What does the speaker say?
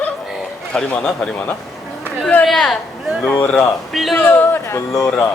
Dari mana? Dari mana? Blora. Blora. Blora. Blora.